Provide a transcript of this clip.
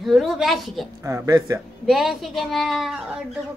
ಶುರು ಬೇಸಿಗೆ. ಬೇಸಿಗೆ. ಬೇಸಿಗೆ.